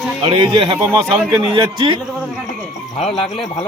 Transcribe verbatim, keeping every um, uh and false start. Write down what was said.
আর এই যে হ্যাপামা সাউন্ডকে নিয়ে যাচ্ছি। ভালো লাগলে ভালো।